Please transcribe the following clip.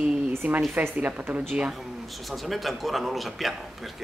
Si manifesti la patologia? Sostanzialmente ancora non lo sappiamo, perché